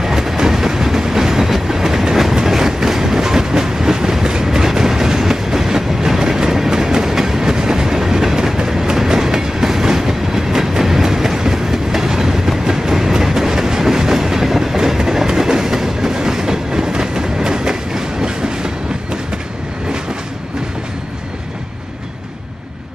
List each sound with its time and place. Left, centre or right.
0.0 s train: centre